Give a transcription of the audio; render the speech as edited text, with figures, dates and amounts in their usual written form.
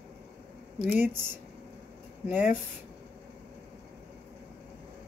8, 9.